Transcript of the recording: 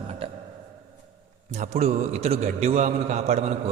అన్నమాట. అప్పుడు ఇతడు గడ్డివామును కాపాడమని.